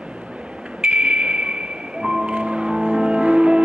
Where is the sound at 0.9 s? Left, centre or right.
Right.